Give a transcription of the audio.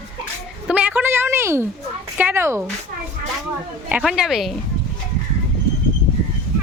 তুমি এখনো যাওনি কেন? এখন যাবে?